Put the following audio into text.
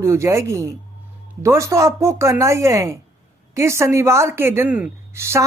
हो जाएगी। दोस्तों, आपको करना यह है कि शनिवार के दिन शाम।